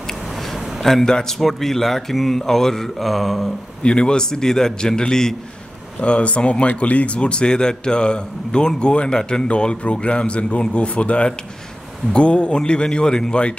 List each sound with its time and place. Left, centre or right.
0.4 s a sound: centre
1.0 s a man's voice: centre
1.4 s speech: centre
3.8 s a man's voice: left
5.9 s a man's voice: left